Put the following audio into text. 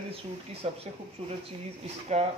इस सूट की सबसे खूबसूरत चीज़ इसका।